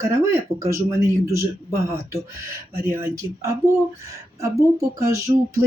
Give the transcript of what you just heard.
Каравая покажу, у мене їх дуже багато варіантів. Або покажу.